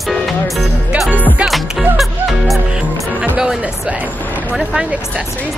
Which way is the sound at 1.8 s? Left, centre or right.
Centre.